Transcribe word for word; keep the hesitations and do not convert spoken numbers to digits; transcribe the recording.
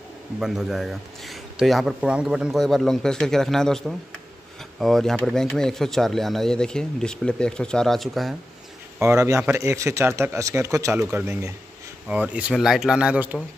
बंद हो जाएगा। तो यहाँ पर प्रोग्राम के बटन को एक बार लॉन्ग प्रेस करके रखना है दोस्तों, और यहाँ पर बैंक में एक सौ चार ले आना है। ये देखिए डिस्प्ले पे एक सौ चार आ चुका है। और अब यहाँ पर एक से चार तक स्कैनर को चालू कर देंगे और इसमें लाइट लाना है दोस्तों।